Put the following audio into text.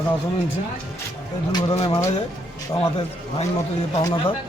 আসন এই দুর্ঘটনায় মারা যায়। তো আমাদের আইন মতো যে পাওনাদার।